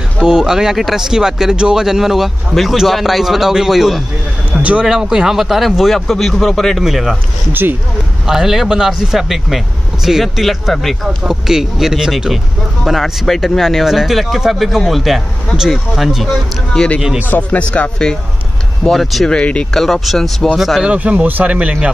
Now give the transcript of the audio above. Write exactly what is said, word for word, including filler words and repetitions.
तो अगर यहाँ के ट्रस्ट की बात करें, जो होगा जेन्युइन होगा, बिल्कुल। जो आप प्राइस बताओगे वही होगा। जो रेट हम आपको यहाँ बता रहे हैं वही आपको बिल्कुल प्रॉपर रेट मिलेगा। जी। आने लगेगा बनारसी फैब्रिक में, ओके, तिलक फैब्रिक। ओके, ये देख सकते हो बनारसी पैटर्न में आने वाला है, तिलक के फैब्रिक को बोलते हैं। जी हाँ जी। ये देखिए सॉफ्टनेस काफी बहुत अच्छी variety, colour options बहुत सारे, कलर ऑप्शन बहुत सारे मिलेंगे।